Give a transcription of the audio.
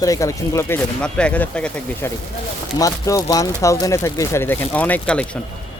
এই কালেকশনগুলো পেয়ে যাবেন। মাত্র 1000 টাকা থাকবে শাড়ি, মাত্র 1000-এ থাকবে এই শাড়ি। দেখেন অনেক কালেকশন।